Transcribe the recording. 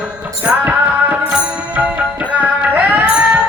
Radhe.